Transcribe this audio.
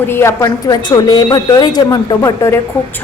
पुरी आपण किंवा छोले भटोरे जे म्हणतो, भटोरे खूप छान.